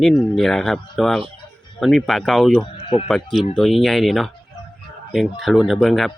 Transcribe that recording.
นิลนี่แหละครับ แต่ว่ามันมีปลาเก่าอยู่ พวกปลากินตัวใหญ่ๆ นี่เนาะ ยังทะลุนทะเบิงครับ